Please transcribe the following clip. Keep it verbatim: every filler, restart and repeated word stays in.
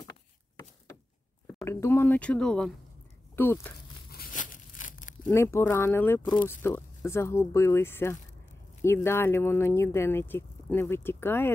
Придумано чудово. Тут не поранили, просто заглубилися. І далі воно ніде не ті-, не витікає.